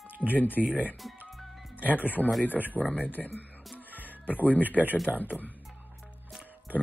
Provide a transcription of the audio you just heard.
Gentile, e anche suo marito sicuramente, per cui mi spiace tanto.